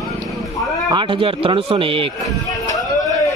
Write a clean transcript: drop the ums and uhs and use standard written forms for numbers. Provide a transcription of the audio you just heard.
8301.